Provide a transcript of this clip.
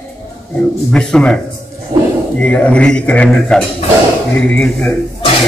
विश्व में ये अंग्रेजी कैलेंडर चालू हुआ। ग्रेगोरियन।